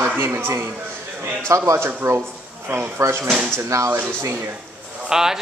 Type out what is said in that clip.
The Demon team. Talk about your growth from freshman to now as a senior. I